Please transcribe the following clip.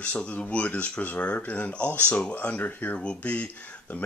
So that the wood is preserved, and then also under here will be the